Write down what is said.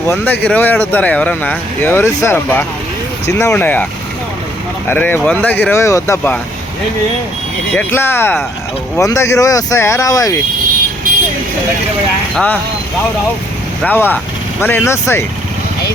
100కి 20 అడుగుతారా ఎవరన్నా? ఎవరు ఇస్తారబ్బా? చిన్నగా ఉన్నాయా? అరే 100కి 20 వద్దబ్బా. ఎట్లా 100కి 20 వస్తాయా రావా ఇవి? రావా? మళ్ళీ ఎన్ని వస్తాయి?